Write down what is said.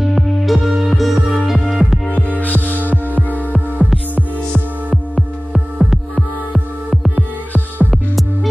(no speech)